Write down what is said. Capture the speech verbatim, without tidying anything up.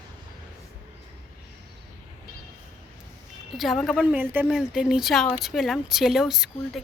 জামা কাপড় মেলতে মেলতে নিচে আওয়াজ পেলাম, ছেলেও স্কুল থেকে।